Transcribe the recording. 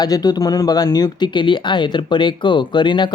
राजदूत म्हणून बघा नियुक्ती केली आहे? तर पर्याय क करीना.